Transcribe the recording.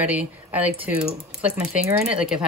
Ready. I like to flick my finger in it, like if I